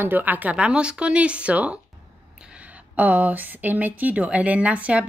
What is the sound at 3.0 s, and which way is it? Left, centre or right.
Speech, right.